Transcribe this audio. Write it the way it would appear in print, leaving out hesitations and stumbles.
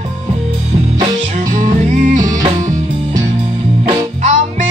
Sugary. I